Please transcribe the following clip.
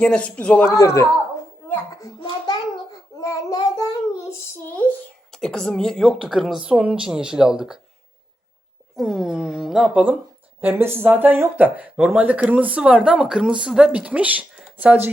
Gene sürpriz olabilirdi. Aa, neden yeşil? E kızım yoktu kırmızısı, onun için yeşil aldık. Ne yapalım? Pembesi zaten yok da. Normalde kırmızısı vardı ama kırmızısı da bitmiş. Sadece